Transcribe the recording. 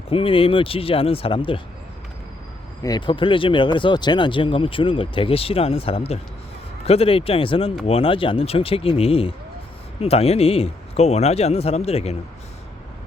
국민의힘을 지지하는 사람들, 포퓰리즘이라 그래서 재난지원금을 주는 걸 되게 싫어하는 사람들, 그들의 입장에서는 원하지 않는 정책이니 당연히 그 원하지 않는 사람들에게는.